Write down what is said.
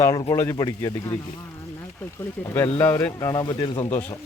താനൂർ കോളേജിൽ പഠിക്കുക ഡിഗ്രിക്ക്. അപ്പോൾ എല്ലാവരും കാണാൻ പറ്റിയൊരു സന്തോഷം.